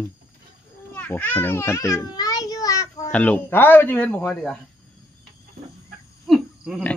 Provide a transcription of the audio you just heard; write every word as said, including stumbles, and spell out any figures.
โอ้คนนั้นท่านตื่น ท่านลุก ท้ายมันจะเห็นบ่หอยเดือ